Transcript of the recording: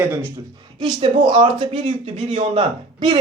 Dönüştür. İşte bu artı bir yüklü bir iyondan bir